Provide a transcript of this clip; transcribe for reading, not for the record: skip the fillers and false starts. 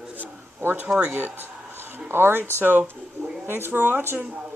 Or Target. Alright, so thanks for watching.